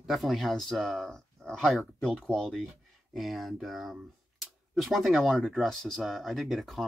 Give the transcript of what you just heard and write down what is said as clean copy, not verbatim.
Definitely has a higher build quality. And just one thing I wanted to address is I did get a comment.